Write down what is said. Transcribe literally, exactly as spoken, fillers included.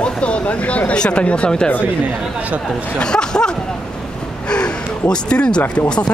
被写体に収めたいわけですね。シャッと押しちゃう。押してるんじゃなくて押さ